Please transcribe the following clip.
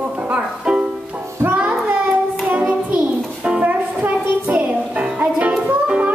Heart. Proverbs 17, verse 22. A joyful